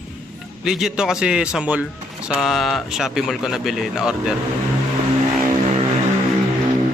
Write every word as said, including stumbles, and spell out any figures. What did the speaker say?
Legit to kasi sa mall, sa Shopee Mall ko nabili, na order.